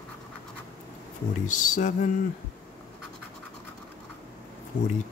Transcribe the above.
47, 42.